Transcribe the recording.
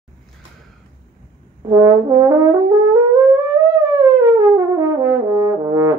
(no speech)